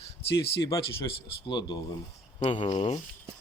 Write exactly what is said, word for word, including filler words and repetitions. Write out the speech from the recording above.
Ці всі, бачиш, ось з плодовим. Угу.